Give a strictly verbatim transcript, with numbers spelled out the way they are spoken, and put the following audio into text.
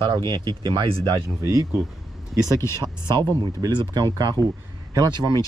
Alguém aqui que tem mais idade no veículo, isso aqui salva muito, beleza? Porque é um carro relativamente